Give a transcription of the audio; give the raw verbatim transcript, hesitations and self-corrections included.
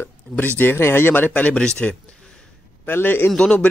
Bridge देख रहे हैं, ये हमारे पहले ब्रिज थे। पहले इन दोनों।